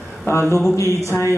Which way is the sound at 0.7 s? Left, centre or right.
Left.